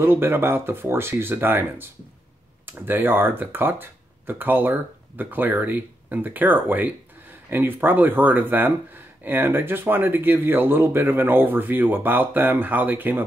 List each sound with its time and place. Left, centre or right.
0.0 s speech: right